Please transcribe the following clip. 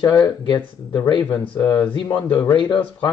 Michael gets the Ravens, Simon the Raiders, Frank.